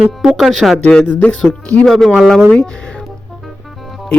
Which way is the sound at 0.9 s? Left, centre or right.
Left.